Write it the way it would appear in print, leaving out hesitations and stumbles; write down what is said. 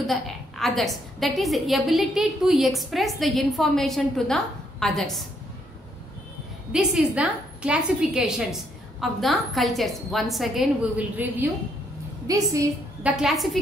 The others. That is ability to express the information to the others. This is the classifications of the cultures. Once again we will review. This is the classification.